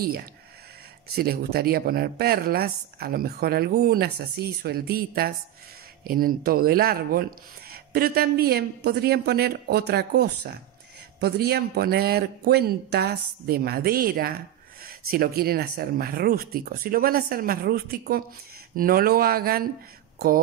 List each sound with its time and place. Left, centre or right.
0.0 s speech: right